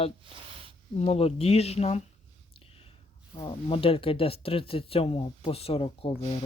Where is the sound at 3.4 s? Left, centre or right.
Left.